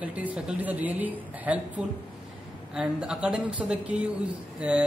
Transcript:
Faculties are really helpful, and the academics of the KU is